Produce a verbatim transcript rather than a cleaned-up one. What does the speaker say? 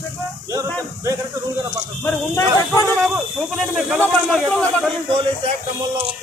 మరి ఉందా? చెప్పండి మాకు. సూపరింటెండెంట్ మీరు కలవకుండా మాకు ఎట్లా? పోలీస్ యాక్ట్ అమల్లో ఉంది.